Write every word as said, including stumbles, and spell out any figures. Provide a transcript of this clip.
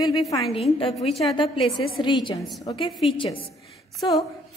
We'll be finding the which are the places, regions, okay, features. So.